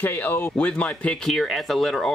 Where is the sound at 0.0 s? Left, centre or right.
Left.